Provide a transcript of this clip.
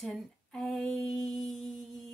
An A.